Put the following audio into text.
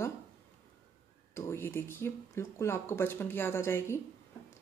तो ये देखिए, बिल्कुल आपको बचपन की याद आ जाएगी।